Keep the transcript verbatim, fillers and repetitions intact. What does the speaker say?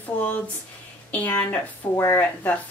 Folds and for the